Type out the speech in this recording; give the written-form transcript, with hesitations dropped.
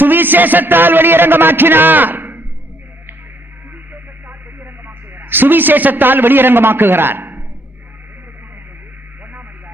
சுவிசேஷத்தால் வெளியரங்கமாக்கினார். சுவிசேஷத்தால் வெளியரங்கமாக்குகிறார்.